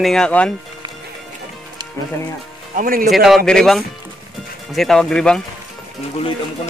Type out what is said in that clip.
Ni nga kuan. Unsa ni nga? Amo ning Unsay tawag diri bang? Unsay tawag diri bang? Mongoloid amo ko.